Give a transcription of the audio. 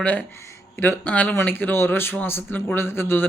24 മണിക്കൂർ ഓരോ ശ്വാസത്തിലും കൂടെ നിൽക്കുന്ന.